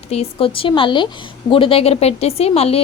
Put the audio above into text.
తీసుకొచ్చి మళ్ళీ గుడి దగ్గర పెట్టేసి మళ్ళీ.